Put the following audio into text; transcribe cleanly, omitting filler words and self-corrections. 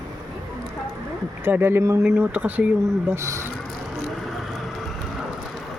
Kada 5 minuto kasi yung bus.